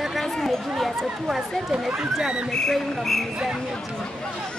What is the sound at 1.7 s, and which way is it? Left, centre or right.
Speech, right.